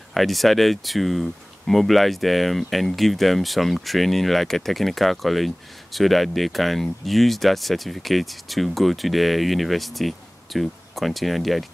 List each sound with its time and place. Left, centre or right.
0.1 s speech: centre